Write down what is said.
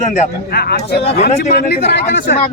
द्या आता. विनंती विनंती.